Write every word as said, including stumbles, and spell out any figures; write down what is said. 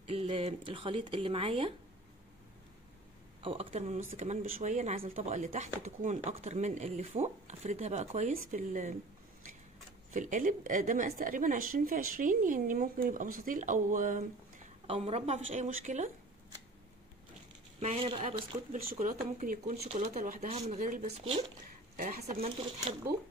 الخليط اللي معايا، أو أكتر من نص كمان بشوية. أنا عايزه الطبقة اللي تحت تكون أكتر من اللي فوق. افردها بقى كويس في في القالب. ده مقاس تقريبا عشرين في عشرين، يعني ممكن يبقى مستطيل أو أو مربع، مفيش اي مشكلة. معانا بقى بسكوت بالشوكولاته، ممكن يكون شوكولاتة لوحدها من غير البسكوت حسب ما انتوا بتحبوا.